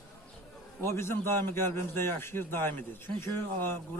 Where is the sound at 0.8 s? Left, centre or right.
Left.